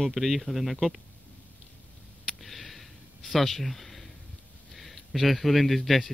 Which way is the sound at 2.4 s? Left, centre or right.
Centre.